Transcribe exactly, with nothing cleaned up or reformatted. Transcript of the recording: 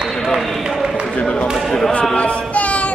Že byl dva metry vepředu.